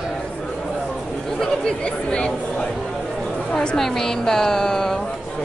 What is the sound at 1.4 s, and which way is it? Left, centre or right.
Speech, centre.